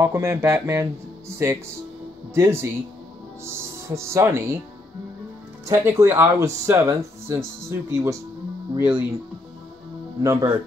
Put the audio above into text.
Aquaman, Batman 6, Dizzy, Sunny. Technically, I was 7th, since Suki was really number